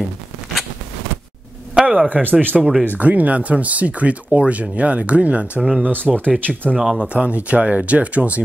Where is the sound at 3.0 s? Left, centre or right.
Right.